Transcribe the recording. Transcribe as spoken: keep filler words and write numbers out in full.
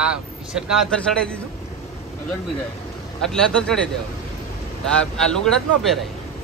આ T shirt કાં અધર ચડાવી દીધું? ગરમી થાય. એટલે અધર ચડાવી દેવાનું. આ આ લુગડા જ ન પહેરાય.